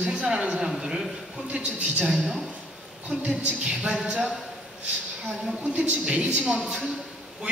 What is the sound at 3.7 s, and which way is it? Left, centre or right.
Speech, right.